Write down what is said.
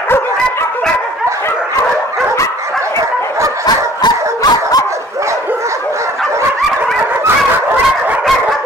(no speech)